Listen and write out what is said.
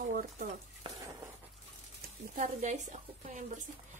Wortel. Bentar guys, aku pengen bersih.